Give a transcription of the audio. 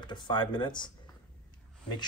Up to 5 minutes. Make